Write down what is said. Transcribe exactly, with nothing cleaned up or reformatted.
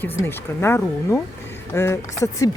Знижка на руну, е, сацебелі.